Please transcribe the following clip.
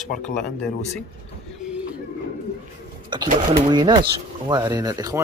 تبارك الله اندلسي، كاين حلوينات واعرين الاخوان.